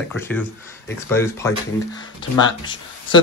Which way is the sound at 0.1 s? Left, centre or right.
Centre.